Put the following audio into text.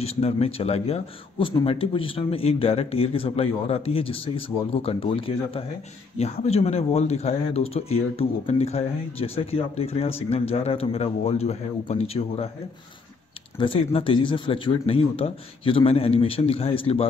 Positioner में चला गया। उस न्यूमेटिक पोजिशनर में एक डायरेक्ट एयर की सप्लाई और आती है जिससे इस वॉल को कंट्रोल किया जाता है। यहाँ पे जो मैंने वॉल दिखाया है दोस्तों, air to open दिखाया है। जैसा कि आप देख रहे हैं सिग्नल जा रहा है तो मेरा वॉल जो है ऊपर नीचे हो रहा है। वैसे इतना तेज़ी से फ्लक्चुएट नहीं होता, ये तो मैंने एनिमेशन दिखाया इसलिए बार।